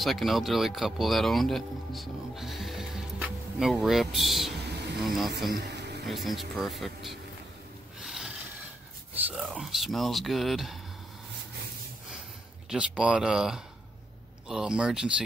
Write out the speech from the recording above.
It's like an elderly couple that owned it, so no rips, no nothing. Everything's perfect. So, smells good. Just bought a little emergency.